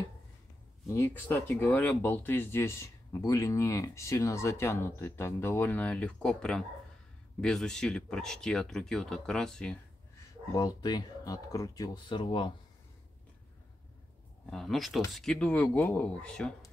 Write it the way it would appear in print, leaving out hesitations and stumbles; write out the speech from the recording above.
И, кстати говоря, болты здесь были не сильно затянуты, так довольно легко, прям без усилий, почти от руки вот так раз и болты открутил, сорвал. Ну что, скидываю голову, все.